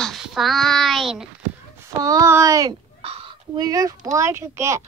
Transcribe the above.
Fine. Fine. We just want to get